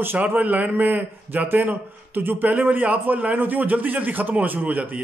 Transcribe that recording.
Short वाली line में जाते हैं ना, तो जो पहले वाली आप वाली लाइन होती है वो जल्दी जल्दी ख़त्म होना शुरू हो जाती है।